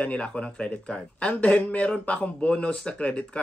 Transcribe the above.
Nila ako ng credit card. And then, meron pa akong bonus sa credit card.